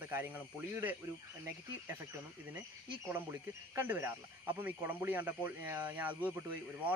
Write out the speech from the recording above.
കാര്യങ്ങളും പുളിയുടെ ഒരു നെഗറ്റീവ് എഫക്റ്റ് ഒന്നും ഇതിന് ഈ കുടംപുളിക്ക് കണ്ടുവരാറില്ല. അപ്പം ഈ കുടംപുളി കണ്ടപ്പോൾ ഞാൻ അത്ഭുതപ്പെട്ടു പോയി. ഒരുപാട്.